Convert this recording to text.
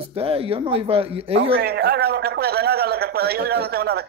Usted, yo no iba. Ellos, Ok, hagan lo que puedan, hagan lo que puedan. Yo ya no tengo nada.